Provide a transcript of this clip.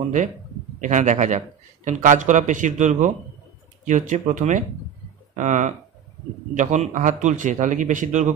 মধ্যে এখানে দেখা যাক। যেমন কাজ করা পেশির দৈর্ঘ্য কি হচ্ছে, প্রথমে যখন হাত তুলছে তাহলে কি পেশির দৈর্ঘ্য